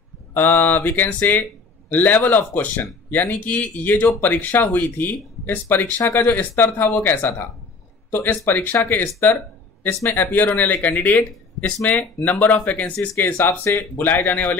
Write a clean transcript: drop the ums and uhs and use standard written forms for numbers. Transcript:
We can say level of question, यानी कि ये जो परीक्षा हुई थी इस परीक्षा का जो स्तर था वो कैसा था। तो इस परीक्षा के स्तर, इसमें अपीयर होने वाले कैंडिडेट, इसमें number of vacancies के हिसाब से बुलाए जाने वाले।